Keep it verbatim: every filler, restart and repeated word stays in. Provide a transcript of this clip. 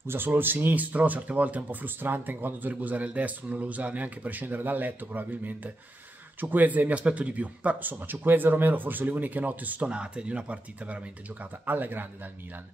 Usa solo il sinistro, certe volte è un po' frustrante in quanto dovrebbe usare il destro, non lo usa neanche per scendere dal letto probabilmente. Chukwueze mi aspetto di più, però insomma Chukwueze e Romero forse le uniche note stonate di una partita veramente giocata alla grande dal Milan.